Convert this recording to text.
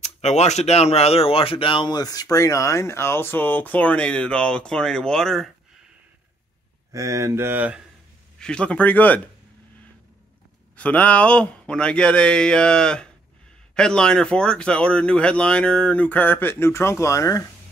I washed it down, rather. I washed it down with Spray 9. I also chlorinated it all with chlorinated water. And she's looking pretty good. So now, when I get a headliner for it, because I ordered a new headliner, new carpet, new trunk liner.